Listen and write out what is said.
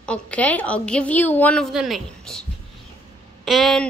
Okay, I'll give you one of the names. And